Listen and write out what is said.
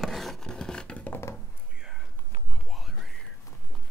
We got my wallet right here.